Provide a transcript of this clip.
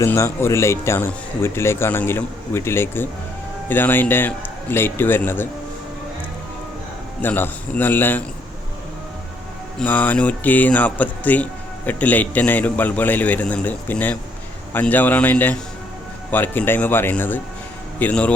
വരുന്ന ഒരു ലൈറ്റാണ്. വീട്ടിലേക്കാണെങ്കിലും വീട്ടിലേക്ക് ഇതാണ് അതിന്റെ ലൈറ്റ് വരുന്നത്. ഇതുണ്ടോ, നല്ല 448 ലൈറ്റ് തന്നെ അതിൽ ബൾബുകളിൽ വരുന്നുണ്ട്. പിന്നെ 5 അവറാണ് അതിന്റെ വർക്കിംഗ് ടൈം പറയുന്നത്. 200.